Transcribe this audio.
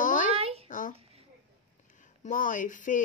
My